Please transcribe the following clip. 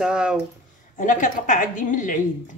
أنا كتبقى عندي من العيد.